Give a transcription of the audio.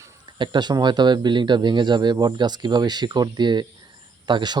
একটা সময় হয়তো বিল্ডিংটা ভেঙে যাবে। বটগাছ কিভাবে শিকড় দিয়ে তাকে।